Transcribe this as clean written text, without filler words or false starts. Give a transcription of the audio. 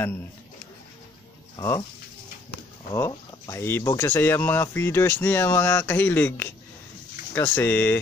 Oh. Oh, paibog sa iyang mga feeders niya, mga kahilig. Kasi